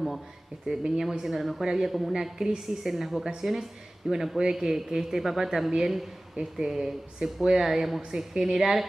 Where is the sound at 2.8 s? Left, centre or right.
Centre.